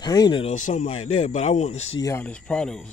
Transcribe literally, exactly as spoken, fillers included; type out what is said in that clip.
Paint it or something like that. But I want to see how this product was.